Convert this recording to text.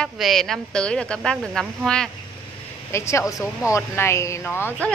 Về năm tới là các bác được ngắm hoa. Cái chậu số 1 này nó rất là